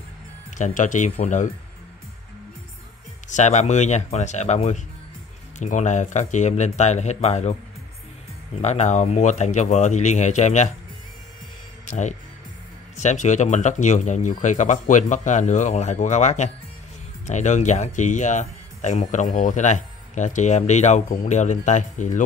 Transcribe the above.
dành cho chị em phụ nữ. Size 30 nha, con này size 30. Nhưng con này các chị em lên tay là hết bài luôn. Bác nào mua tặng cho vợ thì liên hệ cho em nha. Đấy, xém sửa cho mình rất nhiều, nhiều khi các bác quên mất nửa còn lại của các bác nha. Đấy, đơn giản chỉ tặng một cái đồng hồ thế này, các chị em đi đâu cũng đeo lên tay thì lúc.